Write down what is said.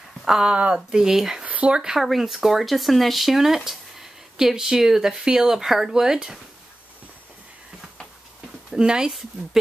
The floor covering's gorgeous in this unit. Gives you the feel of hardwood. Nice.